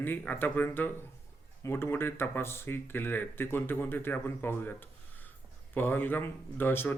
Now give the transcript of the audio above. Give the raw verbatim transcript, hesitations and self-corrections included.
यांनी आतापर्यंत मोठे मोठे तपासही केलेले आहेत. ते कोणते कोणते ते आपण पाहूयात. पहलगाम दहशतवादी.